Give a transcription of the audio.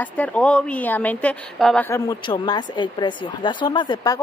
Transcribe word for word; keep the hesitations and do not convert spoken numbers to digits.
Obviamente va a bajar mucho más el precio. Las formas de pago.